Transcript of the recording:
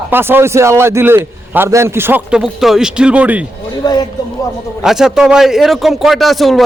পাশা হয়েছে আল্লাহ দিলে। আর দেন কি শক্তপোক্ত স্টিল বডি। আচ্ছা তো ভাই এরকম কয়টা আছে?